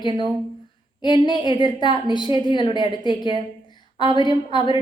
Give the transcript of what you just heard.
എന്നെ എതിർത്ത നിഷേധികളുടെ അടുത്തേക്ക്. അവരും അവരുടെ.